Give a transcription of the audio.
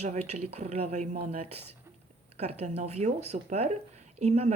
Czyli królowej monet, kartę nowiu, super. I mamy